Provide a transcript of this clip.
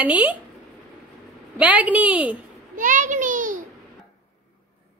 बैगनी। बैगनी।